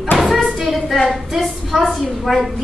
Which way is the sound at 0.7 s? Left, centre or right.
Centre.